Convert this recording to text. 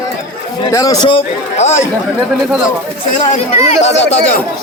1300। তাজা তাজা।